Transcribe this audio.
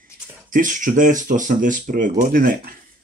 1981. godine.